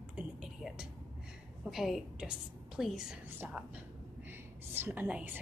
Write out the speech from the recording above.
an idiot. Okay, just please stop. It's not nice.